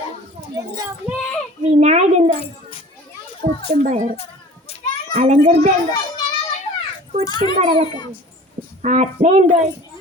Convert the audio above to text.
വിനായകൻ എന്തോ കഴിച്ചു? പുട്ടും പയറും. അലങ്കൃത എന്തോ? പുട്ടും കടലക്കറി. ആത്മ എന്തോ കഴിച്ചു?